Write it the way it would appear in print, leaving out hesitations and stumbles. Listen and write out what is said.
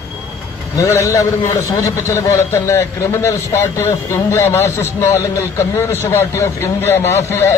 നിങ്ങളെല്ലാവരും ഇവിടെ സൂചിപ്പിച്ചതുപോലെ തന്നെ criminals party of India മാർക്സിസ്റ്റോ അല്ലെങ്കിൽ communist party of India mafia.